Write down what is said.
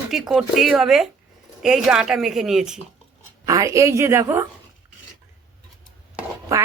রুটি করতেই হবে। এই যে আটা মেখে নিয়েছি। আর এই যে দেখো।